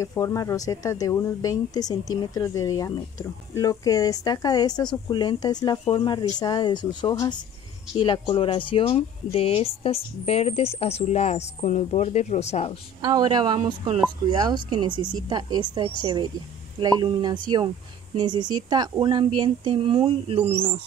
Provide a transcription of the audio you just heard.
Que forma rosetas de unos 20 centímetros de diámetro. Lo que destaca de esta suculenta es la forma rizada de sus hojas y la coloración de estas verdes azuladas con los bordes rosados. Ahora vamos con los cuidados que necesita esta echeveria. La iluminación necesita un ambiente muy luminoso.